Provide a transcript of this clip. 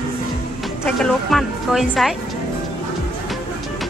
Take a look มัน Go inside.